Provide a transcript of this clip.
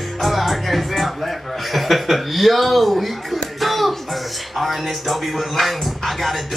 I can't say I'm laughing right now. Yo, he cooked up. RNS don't be with lanes. I gotta do.